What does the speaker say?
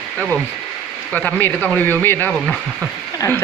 ครับผม ก็ทำมีดก็ต้องรีวิวมีดนะครับผมเนาะ อาจ